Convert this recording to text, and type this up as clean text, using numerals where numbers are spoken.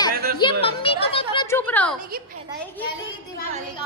ये मम्मी तुम अपना चुप रहो। फैलाएगी।